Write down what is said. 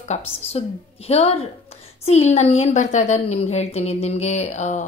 Cups. So here, see, ಇಲ್ಲಿ ನನ್ಗೆ ಏನು ಬರ್ತಾ ಇದೆ ನಿಮ್ಗೆ ಹೇಳ್ತೀನಿ. ನಿಮಗೆ.